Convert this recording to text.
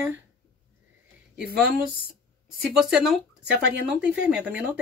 E vamos... Se a farinha não tem fermento, a minha não tem.